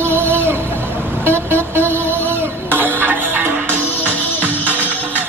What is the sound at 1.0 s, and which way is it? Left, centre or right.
Music, right.